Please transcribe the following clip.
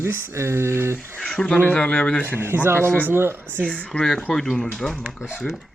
Biz Şuradan bunu hizalayabilirsiniz. Hizalamasını siz Şuraya koyduğunuzda makası.